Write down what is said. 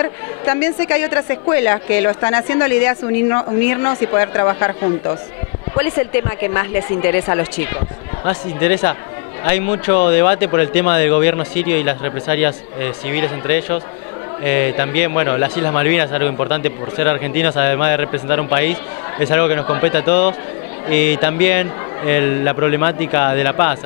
También sé que hay otras escuelas que lo están haciendo, la idea es unirnos y poder trabajar juntos. ¿Cuál es el tema que más les interesa a los chicos? Más interesa, hay mucho debate por el tema del gobierno sirio y las represalias civiles entre ellos. También, bueno, las Islas Malvinas es algo importante por ser argentinos, además de representar un país, es algo que nos compete a todos. Y también la problemática de la paz.